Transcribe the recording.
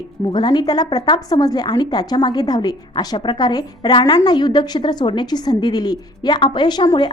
मुघलांनी त्याला प्रताप समजले आणि त्याच्या मागे धावले. अशा प्रकारे राणांना युद्धक्षेत्र सोडण्याची संधी दिली. या अपयशामुळे.